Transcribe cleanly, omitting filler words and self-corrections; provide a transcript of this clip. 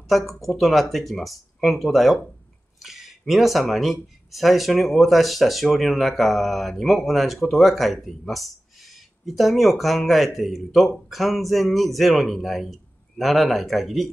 全く異なってきます。本当だよ。皆様に最初にお渡ししたしおりの中にも同じことが書いています。痛みを考えていると完全にゼロにならない限り。